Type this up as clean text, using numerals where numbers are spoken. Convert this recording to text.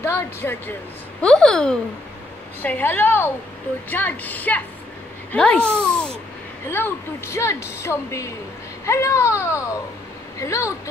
The judges. Ooh. Say hello to Judge Chef. Nice. Hello. Hello to Judge Zombie. Hello. Hello to